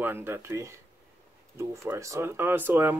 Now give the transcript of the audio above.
One that we do for some. Also, I'm